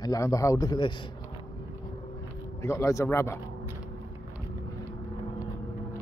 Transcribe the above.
And lo and behold, look at this. They got loads of rubber.